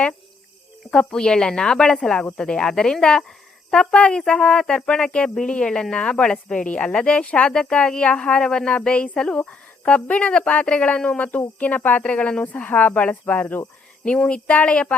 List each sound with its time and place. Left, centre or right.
0.9 s speech: centre; by 12.0 s left
12.0 s speech: left
14.0 s speech: left